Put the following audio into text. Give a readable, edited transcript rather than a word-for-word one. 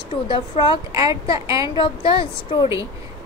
To the frog at the end of the story?